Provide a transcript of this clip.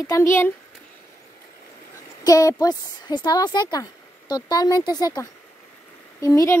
También que pues estaba seca, totalmente seca. Y miren.